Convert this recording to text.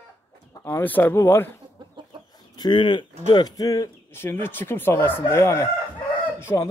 Ama misal bu var. Tüyünü döktü. Şimdi çıkım safhasında yani. Şu anda.